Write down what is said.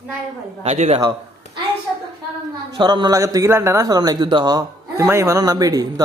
আইতে দেহ। শরম ন লাগে, তুই কি লান্ডা না শরম লাগে? তুই দেহ। তুই মাইয়াফোয়া না বেডি?